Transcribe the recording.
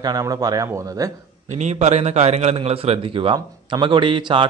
നമ്മൾ പറയാൻ പോകുന്നത്. ഇനി പറയുന്ന കാര്യങ്ങൾ നിങ്ങൾ ശ്രദ്ധിക്കുക. നമുക്കിവിടെ ഈ ചാർട്ട്.